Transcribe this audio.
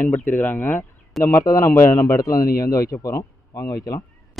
பயன்படுத்தியிருக்கிறாங்க. இந்த மரத்தை தான் நம்ம இடத்துல வந்து நீங்கள் வந்து வைக்க போகிறோம். வாங்க வைக்கலாம்.